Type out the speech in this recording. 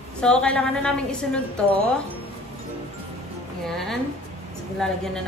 So, kailangan na namin isunod to. Ayan. So, lalagyan na.